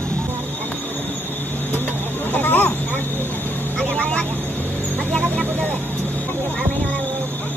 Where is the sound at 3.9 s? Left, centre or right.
Left.